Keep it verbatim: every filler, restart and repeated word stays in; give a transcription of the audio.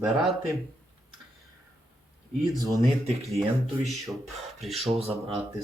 Збирати і дзвонити клієнтові, щоб прийшов забрати.